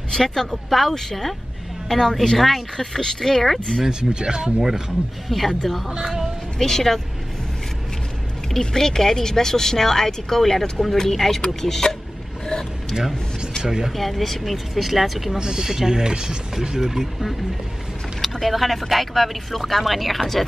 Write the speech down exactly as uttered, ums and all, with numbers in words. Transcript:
Zet dan op pauze. En dan is Rijn gefrustreerd. Die mensen moet je echt vermoorden gewoon. Ja, dag. Wist je dat die prik, hè, die is best wel snel uit die cola. Dat komt door die ijsblokjes. Ja, is dat zo, ja? Ja, dat wist ik niet. Dat wist laatst ook iemand me te vertellen. Jezus, wist je dat niet? Mm-mm. Oké, we gaan even kijken waar we die vlogcamera neer gaan zetten.